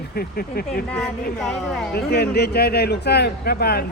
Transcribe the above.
ตื่นเต้นได้ดีใจด้วย ตื่นเต้นดีใจได้ลูกชายกลับบ้าน.